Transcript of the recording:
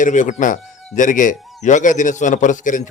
21న జరిగే యోగా దినోత్సవాన్ని పురస్కరించు.